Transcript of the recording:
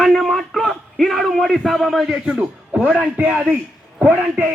అనే మాటలు ఈనాడు మోడీ సాబ్ అమలు చేసిండు. కోడంటే అది, కోడంటే.